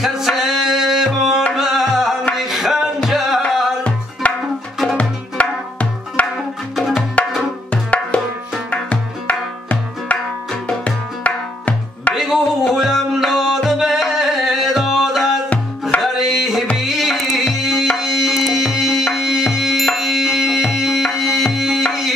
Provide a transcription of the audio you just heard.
کسی مانند خنجر. بگویم داد به داد از غریبی.